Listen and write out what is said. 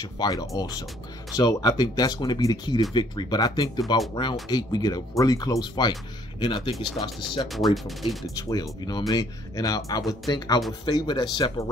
Fighter also. So I think that's going to be the key to victory. But I think about round 8, we get a really close fight. And I think it starts to separate from 8 to 12. You know what I mean? And I would think I would favor that separation.